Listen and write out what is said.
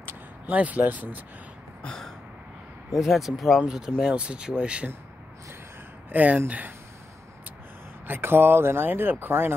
Life lessons. We've had some problems with the mail situation. And I called and I ended up crying.